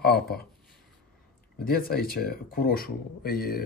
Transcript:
Apa. Vedeți aici cu roșu e.